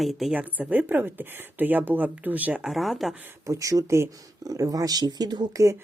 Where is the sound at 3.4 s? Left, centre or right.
Right.